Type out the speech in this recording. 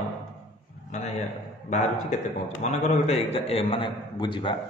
ମାନେ ବାହାରୁଛି, କେତେ କ'ଣ ହେଉଛି। ମନେକର ଗୋଟେ ମାନେ ବୁଝିବା।